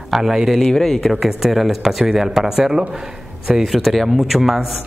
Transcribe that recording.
al aire libre y creo que este era el espacio ideal para hacerlo. Se disfrutaría mucho más.